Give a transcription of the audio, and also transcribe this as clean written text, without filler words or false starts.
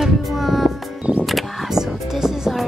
Everyone. Yeah, so this is our